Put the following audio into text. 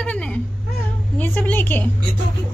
करने ये सब लेके।